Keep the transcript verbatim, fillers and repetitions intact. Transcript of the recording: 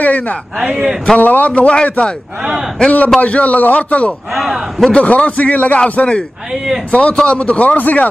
Eegaynaa. Tan labaadna waxay tahay in la baajiyo, laga hor tago muddo kororsigii laga cabsanayey, sababtoo ah muddo kororsigaas.